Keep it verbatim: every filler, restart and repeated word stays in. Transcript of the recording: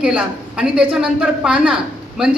केला आणि त्याच्यानंतर पाना म्हणजे.